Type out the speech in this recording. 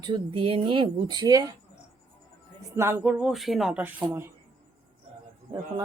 দিয়ে নিয়ে গুছিয়ে স্নান করবো সে 9টার সময়। এখন।